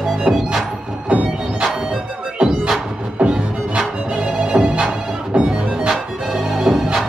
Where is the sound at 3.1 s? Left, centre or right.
Right.